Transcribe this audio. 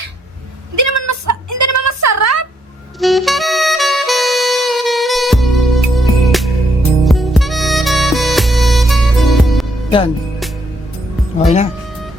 Hindi naman masarap! Yan. Okay na.